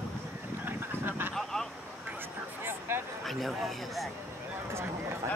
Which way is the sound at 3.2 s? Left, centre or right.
Centre.